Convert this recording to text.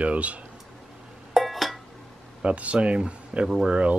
About the same everywhere else.